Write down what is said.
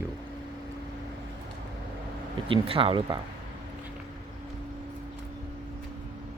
อยู่ ไปกินข้าวหรือเปล่า